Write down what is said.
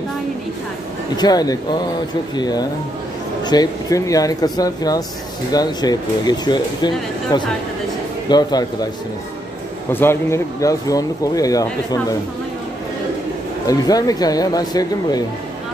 Daha yeni 2 ay. 2 aylık. Aa, çok iyi ya. Şey, bütün yani kasa finans sizden şey yapıyor, geçiyor. Bütün Evet, dört kasa. arkadaşız. Dört arkadaşsınız. Pazar günleri biraz yoğunluk oluyor ya hafta sonları. Evet, hafta sonu yoğun. Güzel mekan ya, ben sevdim burayı.